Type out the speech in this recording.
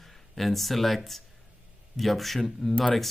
and select the option not